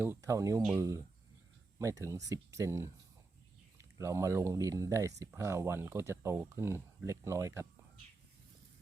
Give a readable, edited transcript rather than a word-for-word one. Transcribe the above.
เท่านิ้วมือ ไม่ถึง 10 เซน เรามาลงดินได้ 15 วันก็จะโตขึ้นเล็กน้อยครับ